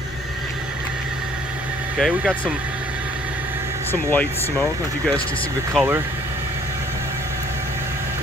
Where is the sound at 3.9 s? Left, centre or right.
Centre.